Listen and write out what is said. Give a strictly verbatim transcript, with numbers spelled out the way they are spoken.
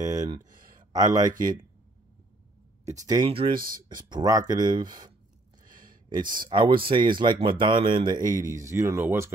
And I like it. It's dangerous. It's provocative. It's, I would say it's like Madonna in the eighties. You don't know what's